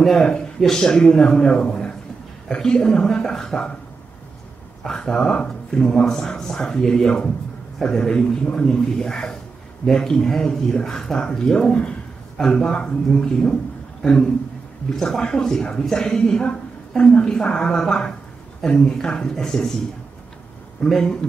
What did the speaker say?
هناك، يشتغلون هنا وهناك. أكيد أن هناك أخطاء في الممارسة الصحفية اليوم، هذا لا يمكن أن ينفيه أحد، لكن هذه الأخطاء اليوم البعض يمكن أن بتفحصها بتحليلها أن نقف على بعض النقاط الأساسية. من.